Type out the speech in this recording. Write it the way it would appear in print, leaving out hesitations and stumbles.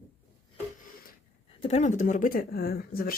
Тепер ми будемо робити завершення.